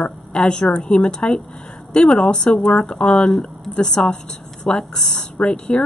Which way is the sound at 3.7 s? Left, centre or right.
Left.